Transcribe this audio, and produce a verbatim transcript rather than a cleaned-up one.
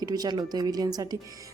विचारलं होतं विलियनसाठी.